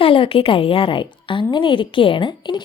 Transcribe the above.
കാലമൊക്കെ കഴിയാറായി. അങ്ങനെ ഇരിക്കെയാണ് എനിക്ക്.